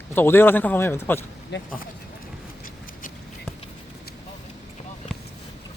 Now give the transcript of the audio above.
일단 5대5라 생각하면 연습하자. 네. 어.